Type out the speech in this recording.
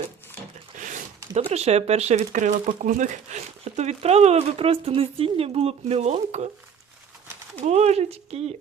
Добре, що я перша відкрила пакунок, а то відправила би просто насіння, було б неловко. Божечки.